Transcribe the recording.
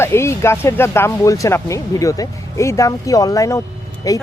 এই গাছের যা দাম বলছেন আপনি ভিডিওতে, এই দাম কি অনলাইনেও এই?